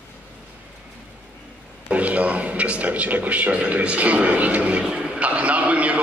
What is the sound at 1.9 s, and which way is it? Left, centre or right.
A man's voice, right.